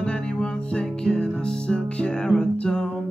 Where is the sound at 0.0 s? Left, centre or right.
Centre.